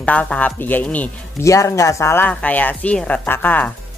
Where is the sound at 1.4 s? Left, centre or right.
Left.